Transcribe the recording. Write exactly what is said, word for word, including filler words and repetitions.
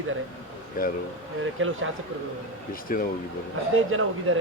ಇದ್ದಾರೆ. ಯಾರು? ಕೆಲವು ಶಾಸಕರುಗಳು. ಎಷ್ಟು ಜನ ಹೋಗಿದ್ದಾರೆ? ಹದಿನೈದು ಜನ ಹೋಗಿದ್ದಾರೆ.